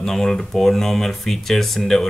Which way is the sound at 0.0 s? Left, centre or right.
Centre.